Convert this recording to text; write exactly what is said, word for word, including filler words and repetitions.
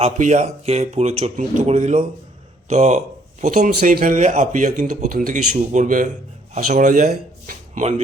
আপুইয়াকে পুরো চোটমুক্ত করে দিল। তো প্রথম সেমিফাইনালে আপুইয়া কিন্তু প্রথম থেকেই শুরু করবে আশা করা যায়। মনবীর।